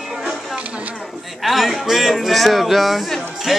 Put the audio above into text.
What's up, dog?